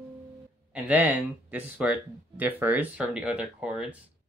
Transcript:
And then, this is where it differs from the other chords.